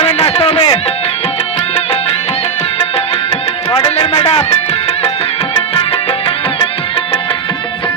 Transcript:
নাচতে হবে মডেলের ম্যাডাম।